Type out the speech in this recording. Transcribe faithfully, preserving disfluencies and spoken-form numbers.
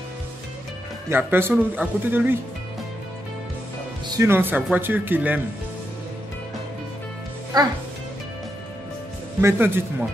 Il n'y a personne à côté de lui. Sinon, sa voiture qu'il aime. Ah! Maintenant, dites-moi.